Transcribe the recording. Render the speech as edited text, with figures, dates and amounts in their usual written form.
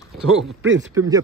То, в принципе, мне